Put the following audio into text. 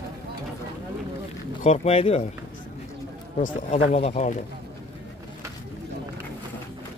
Qo'rqmaydi-yu. Просто odamlardan xabardor.